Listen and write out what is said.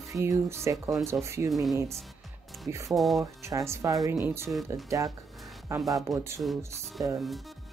Few seconds or few minutes before transferring into the dark amber bottles.